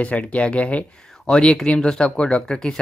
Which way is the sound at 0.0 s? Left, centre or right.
Left.